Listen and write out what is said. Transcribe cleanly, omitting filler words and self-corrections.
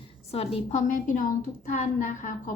สวัสดีพ่อแม่พี่น้องทุกท่านนะคะขอบ